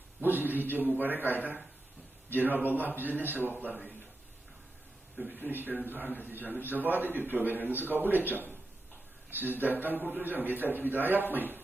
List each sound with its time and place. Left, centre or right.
0.2 s a man's voice: right
5.3 s a man's voice: right